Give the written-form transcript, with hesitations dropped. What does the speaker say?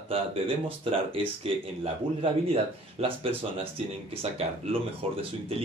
De demostrar es que en la vulnerabilidad las personas tienen que sacar lo mejor de su inteligencia.